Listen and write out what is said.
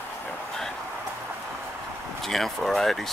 Yep. GM4 ID.